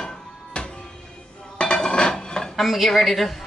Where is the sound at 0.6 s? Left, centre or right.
Left.